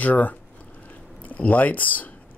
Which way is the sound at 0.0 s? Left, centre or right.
Left.